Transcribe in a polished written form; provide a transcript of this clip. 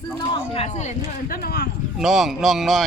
ซื้อน้องค่ะซื้อเหรียญเอินต้นน้อง น้องน้องน้อย